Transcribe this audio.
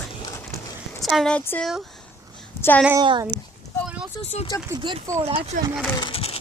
Channel 2, Channel 1. Oh, and also search up the good fold. That's another.